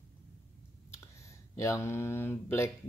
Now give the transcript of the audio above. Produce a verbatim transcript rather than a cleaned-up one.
Yang black.